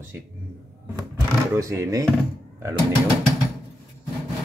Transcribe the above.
Sip. Terus ini aluminium.